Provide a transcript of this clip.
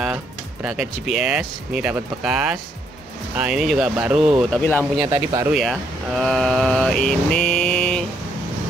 Bracket GPS, ini dapat bekas. Nah, ini juga baru, tapi lampunya tadi baru ya. Ini.